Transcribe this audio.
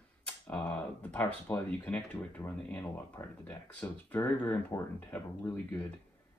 the power supply that you connect to it to run the analog part of the DAC. So it's very, very important to have a really good